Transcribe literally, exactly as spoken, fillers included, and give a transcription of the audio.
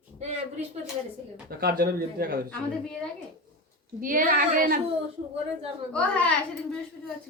হ্যাঁ, বৃহস্পতিবারে ছিল। না, কার জন্য বিয়ের দিন একাদশী ছিল? আমাদের বিয়ের আগে। বিয়ের আগে না। শুভরের জন্মদিন। ও হ্যাঁ, সেদিন বৃহস্পতিবার ছিল।